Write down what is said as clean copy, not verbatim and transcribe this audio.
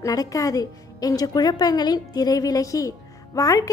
நடக்காது என்ற குழப்பங்களின் திரைவிலகி வாழ்க்கை.